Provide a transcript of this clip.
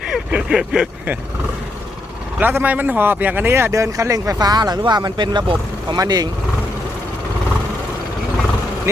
แล้วทำไมมันหอบอย่างนี้อะเดินคันเร่งไฟฟ้าเหรอหรือว่ามันเป็นระบบของมันเอง